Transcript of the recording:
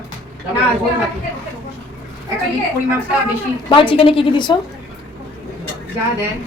না, ঝোল বাকি। অ্যাকচুয়ালি পরিমাপটা বেশি। ভাই, চিকেনে কি কি দিছো? যা দেয়।